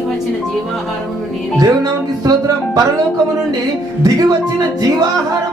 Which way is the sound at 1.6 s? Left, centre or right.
Right.